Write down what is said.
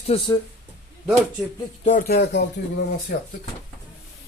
Açıkçası 4 ceplik 4 ayak altı uygulaması yaptık.